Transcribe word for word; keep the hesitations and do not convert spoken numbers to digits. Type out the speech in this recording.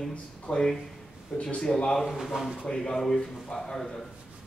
Clay, but you'll see a lot of them have gone to clay, got away from the pla- or the.